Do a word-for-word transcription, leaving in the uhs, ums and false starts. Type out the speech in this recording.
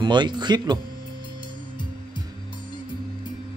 Mới khiếp luôn.